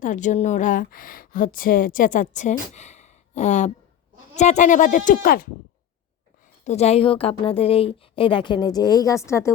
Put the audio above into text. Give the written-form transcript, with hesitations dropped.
তার জন্য ওরা হচ্ছে চেঁচাচ্ছে। চেঁচানে বাদে চুপ কর। তো যাই হোক, আপনাদের এই দেখেন, এই যে এই গাছটাতে।